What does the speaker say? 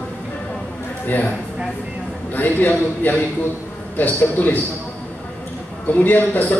Ya. Nah, itu yang ikut tes tertulis. Kemudian tes.